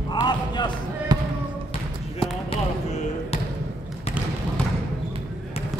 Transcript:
Ah, punaise. J'y vais en bras alors que.